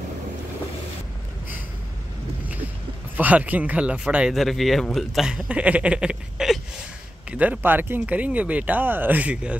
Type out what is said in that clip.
Parking का लफड़ा इधर भी है, बोलता है। किधर पार्किंग करेंगे बेटा?